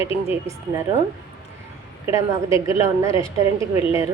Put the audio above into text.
Cutting చేపిస్తున్నారు. ఇక్కడ మాకు దగ్గరలో ఉన్న రెస్టారెంట్కి వెళ్ళారు.